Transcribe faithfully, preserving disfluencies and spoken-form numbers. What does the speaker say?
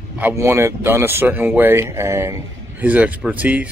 I want it done a certain way, and his expertise.